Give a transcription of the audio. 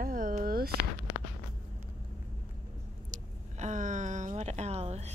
Those. What else?